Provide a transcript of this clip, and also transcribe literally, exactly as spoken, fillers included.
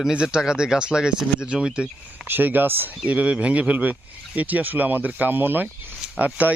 নিজের টাকা দিয়ে গাছ লাগাইছে নিজের জমিতে, সেই গাছ এইভাবে ভেঙে ফেলবে, এটি আসলে আমাদের কাম্য নয়। আর তাই।